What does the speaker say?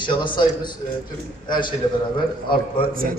İnşallah sayımız tüm her şeyle beraber artma.